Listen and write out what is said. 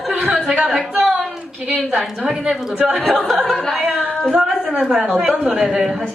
그러면 제가 100점 기계인지 아닌지 확인해 보도록 좋아요. 하겠습니다. 설아 씨는 과연 어떤 노래를 하실?